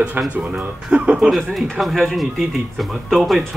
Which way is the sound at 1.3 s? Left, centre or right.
Centre.